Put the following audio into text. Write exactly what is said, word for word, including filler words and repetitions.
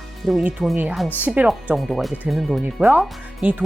그리고 이 돈이 한 십일억 정도가 이제 되는 돈이고요. 이 돈.